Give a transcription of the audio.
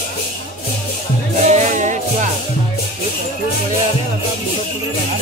ଏ ଛୁଆ, ପଛକୁ ପଳେଇବା। ବାପା ମୁଣ୍ଡ ଫୁଣ୍ଡ।